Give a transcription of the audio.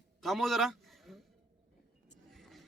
थांबव जरा.